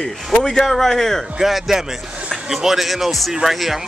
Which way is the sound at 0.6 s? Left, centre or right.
Centre.